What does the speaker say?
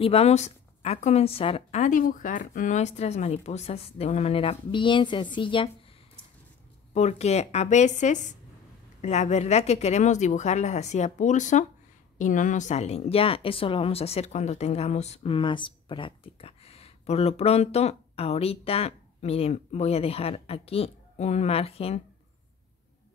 Y vamos a comenzar a dibujar nuestras mariposas de una manera bien sencilla, porque a veces la verdad que queremos dibujarlas así a pulso y no nos salen. Ya eso lo vamos a hacer cuando tengamos más práctica. Por lo pronto, ahorita, miren, voy a dejar aquí un margen.